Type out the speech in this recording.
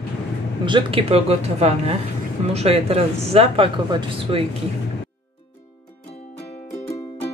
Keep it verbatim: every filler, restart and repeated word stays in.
Grzybki pogotowane. Muszę je teraz zapakować w słoiki.